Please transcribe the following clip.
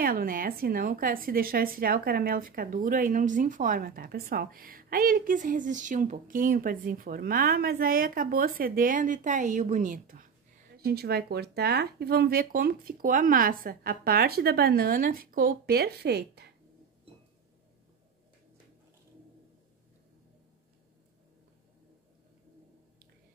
Né? Senão, se deixar esfriar, o caramelo fica duro, aí não desenforma, tá, pessoal? Aí ele quis resistir um pouquinho pra desenformar, mas aí acabou cedendo e tá aí o bonito. A gente vai cortar e vamos ver como ficou a massa. A parte da banana ficou perfeita.